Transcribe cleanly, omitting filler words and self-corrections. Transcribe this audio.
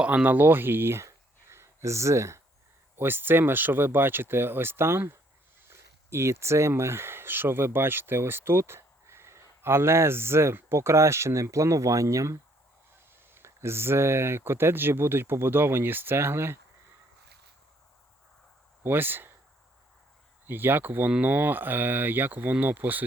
Аналогії з ось цими, що ви бачите ось там, і цими, що ви бачите ось тут, але з покращеним плануванням. З котеджі будуть побудовані з цегли. Ось як воно по.